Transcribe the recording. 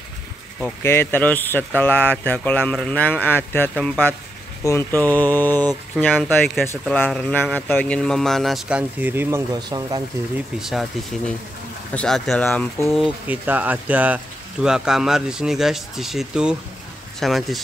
Oke, terus setelah ada kolam renang ada tempat untuk nyantai guys, setelah renang atau ingin memanaskan diri, menggosongkan diri bisa di sini. Terus ada lampu, kita ada dua kamar di sini guys, di situ sama di.